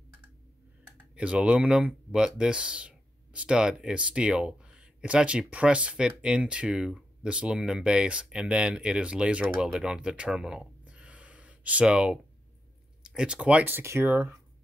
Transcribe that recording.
is aluminum, but this stud is steel. It's actually press fit into this aluminum base, and then it is laser welded onto the terminal. So it's quite secure.